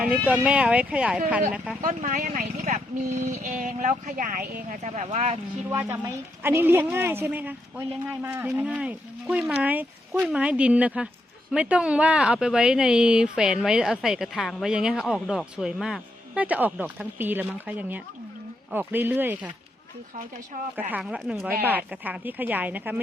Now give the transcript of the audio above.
อันนี้ตัวแม่เอาไว้ขยายพันธุ์นะคะ ต้นไม้อันไหนที่แบบมีเองแล้วขยายเองอาจจะแบบว่าคิดว่าจะไม่ อันนี้เลี้ยงง่ายใช่ไหมคะ โอ้ยเลี้ยงง่ายมาก เลี้ยงง่าย กล้วยไม้ กล้วยไม้ดินนะคะ ไม่ต้องว่าเอาไปไว้ในแฝนไว้เอาใส่กระถางไว้อย่างเงี้ยค่ะออกดอกสวยมาก น่าจะออกดอกทั้งปีแล้วมั้งคะอย่างเงี้ย ออกเรื่อยๆค่ะ คือเขาจะชอบ กระถางละ100 บาทกระถางที่ขยายนะคะ